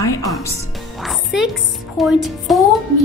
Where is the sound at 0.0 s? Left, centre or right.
Centre.